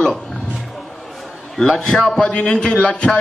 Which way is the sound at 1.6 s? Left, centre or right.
Centre.